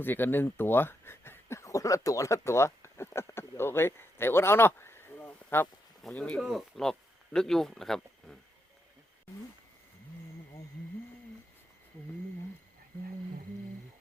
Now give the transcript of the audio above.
สิกันหนึ่งตัว คนละตัวละตัว โอเคแต่อดเอาเนาะ ครับมันยังมีรอบดึกอยู่นะครับ